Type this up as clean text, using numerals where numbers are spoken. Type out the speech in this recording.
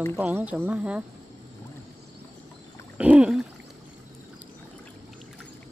Bông nó chấm mà hả?